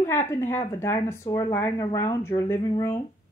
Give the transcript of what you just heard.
You happen to have a dinosaur lying around your living room?